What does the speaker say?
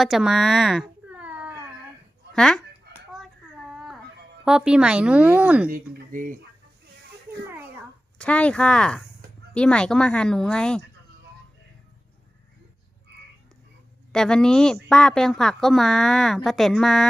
ก็จะมา ฮะ พ่อปีใหม่นู่น ดีกินดี ใช่ค่ะ ปีใหม่ก็มาหาหนูไง แต่วันนี้ป้าแปลงผักก็มาป้าแตนมา